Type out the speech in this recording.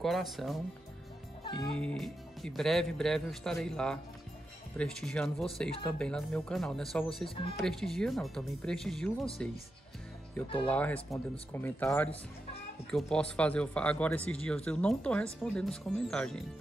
Coração. E breve, breve eu estarei lá prestigiando vocês também lá no meu canal. Não é só vocês que me prestigiam, não. Eu também prestigio vocês. Eu tô lá respondendo os comentários. O que eu posso fazer, eu faço. Agora esses dias eu não tô respondendo os comentários, gente.